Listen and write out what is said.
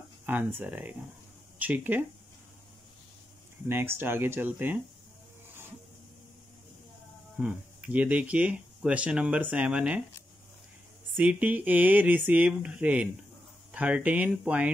Answer आएगा। ठीक है, नेक्स्ट आगे चलते हैं। ये देखिए क्वेश्चन नंबर 7 है। City A received rain 13.